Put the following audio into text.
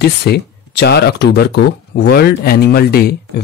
से 4 अक्टूबर को world animal day.